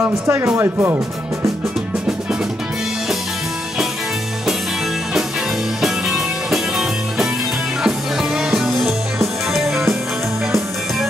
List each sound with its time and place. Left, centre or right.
0.0 s speech: right
5.8 s music: centre